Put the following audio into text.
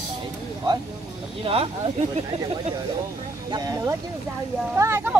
Ủa, gì nữa? Gặp nữa chứ sao giờ. Có ai có.